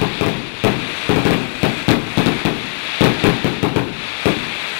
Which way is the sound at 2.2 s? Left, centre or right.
Centre.